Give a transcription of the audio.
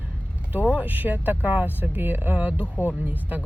То ще така собі духовність, так.